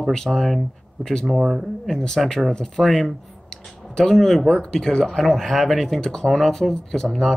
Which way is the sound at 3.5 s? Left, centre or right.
Centre.